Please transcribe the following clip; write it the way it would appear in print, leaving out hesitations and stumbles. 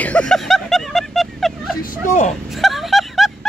She stopped.